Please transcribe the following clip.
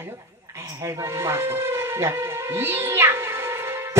যাক। ইয়া।